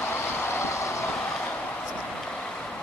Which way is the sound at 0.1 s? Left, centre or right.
Left.